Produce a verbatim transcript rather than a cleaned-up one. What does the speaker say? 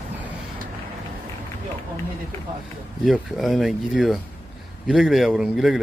Yok, onun hedefi farklı. Yok, aynen gidiyor. Güle güle yavrum, güle güle.